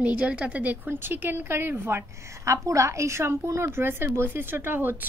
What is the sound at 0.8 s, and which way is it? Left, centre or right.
A woman's voice, right.